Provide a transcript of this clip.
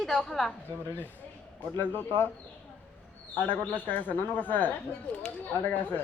দাও খালা। কটলেস দাও তো। আটা কটলেস কার কাছে? নানু কাছে? আটা কাছে।